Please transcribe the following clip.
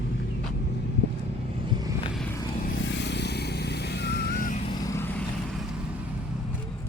(no speech)